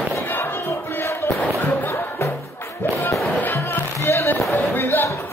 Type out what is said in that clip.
Siga cumpliendo mucho más, que la mañana tiene que cuidar.